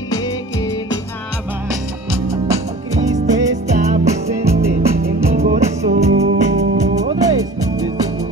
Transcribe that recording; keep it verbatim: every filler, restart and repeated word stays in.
Dile que le amas. Cristo está presente en mi corazón. Otra vez. Desde